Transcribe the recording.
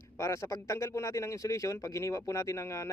Para sa pagtanggal po natin ng insulation, pag hiniwa po natin ng